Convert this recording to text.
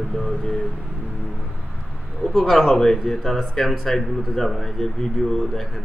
হলো যে উপকার হবে যে তারা স্ক্যাম সাইটগুলোতে যাবে না। এই যে ভিডিও দেখা।